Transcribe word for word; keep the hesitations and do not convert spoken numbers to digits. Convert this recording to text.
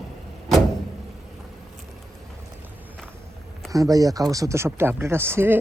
হ্যাঁ ভাইয়া, কাগজপত্র সবটা আপডেট আছে।